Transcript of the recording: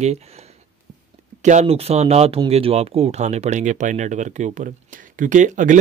क्या नुकसानात होंगे जो आपको उठाने पड़ेंगे पाई नेटवर्क के ऊपर, क्योंकि अगले।